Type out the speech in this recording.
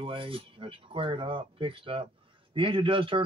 Squared up, fixed up. The engine does turn.